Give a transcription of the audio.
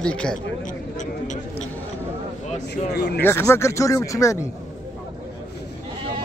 اللي كان. ياك ما قلتوا لهم 80.